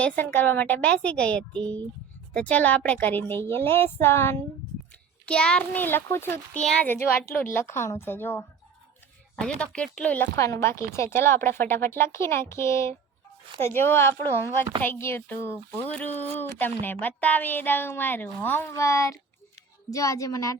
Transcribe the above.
Lesson કરવા માટે બેસી ગઈ હતી. તો ચલો, આપણે કરી દઈએ લેસન. ક્યારની લખું છું ત્યાં જ હજુ આટલું જ લખવાનું છે. જો, હજુ તો કેટલું લખવાનું બાકી છે. ચલો, આપણે ફટાફટ લખી નાખીએ. તો જો, આપણું હોમવર્ક થઈ ગયું હતું પૂરું. તમને બતાવી દઉં મારું હોમવર્ક. જો, આજે મને.